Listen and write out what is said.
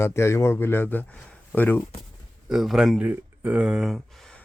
അത്യാവശ്യം കുഴപ്പമില്ലാത്ത ഒരു ഫ്രണ്ട്.